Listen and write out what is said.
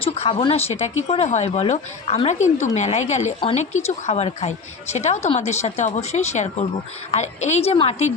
কিছু খাবো না সেটা কি করে হয় বলো? আমরা কিন্তু মেলায় গেলে অনেক কিছু খাবার খাই, সেটাও তোমাদের সাথে অবশ্যই শেয়ার করব। আর এই যে মাটির।